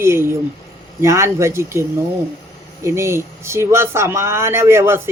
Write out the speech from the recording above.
യെയും ഞാൻ ഭജിക്കുന്നു. ഇനി ശിവസമാന.